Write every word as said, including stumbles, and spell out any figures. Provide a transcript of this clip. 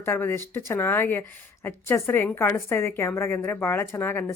ಇರ್ಬೋದು ಎಷ್ಟು ಚೆನ್ನಾಗಿ ಹಚ್ಚ ಹಸ್ರು ಹೆಂಗೆ ಕಾಣಿಸ್ತಾ ಇದೆ ಕ್ಯಾಮ್ರಾಗೆ ಅಂದರೆ ಭಾಳ ಚೆನ್ನಾಗಿ ಅನ್ನಿಸ್ತಾ.